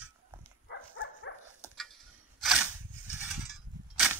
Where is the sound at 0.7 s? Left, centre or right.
Left.